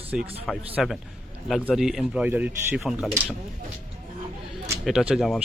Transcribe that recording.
657, luxury embroidery chiffon collection. এটা হচ্ছে জামার।